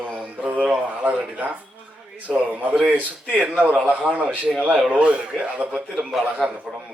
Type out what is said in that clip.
பிரதரும் அழகடி தான். ஸோ மதுரையை சுற்றி என்ன ஒரு அழகான விஷயங்கள்லாம் எவ்வளவோ இருக்குது. அதை பற்றி ரொம்ப அழகாக அந்த படம்.